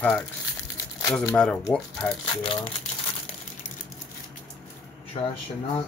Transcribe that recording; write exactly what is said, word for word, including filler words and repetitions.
Packs. Doesn't matter what packs they are. Trash or not.